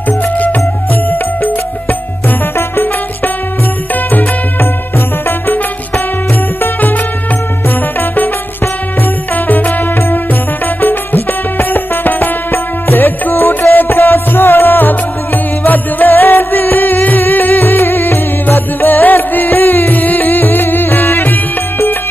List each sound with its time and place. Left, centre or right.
2.5 s music: left
4.1 s music: left
6.6 s music: left
9.5 s music: left
10.8 s music: left